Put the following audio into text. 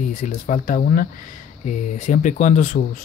Si les falta una, siempre y cuando sus